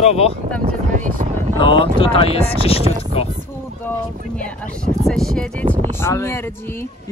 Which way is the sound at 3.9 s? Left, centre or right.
Centre.